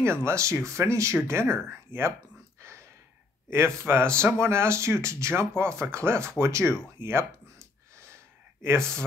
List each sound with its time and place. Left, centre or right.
0.0 s speech: right
2.6 s a sound: right
3.4 s speech: right